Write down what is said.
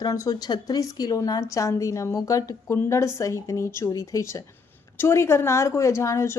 336 કિલોના ચાંદીના મુગટ, કુંડળ સહિતની ચોરી થઈ છે. ચોરી કરનાર કોઈ અજાણ્યો.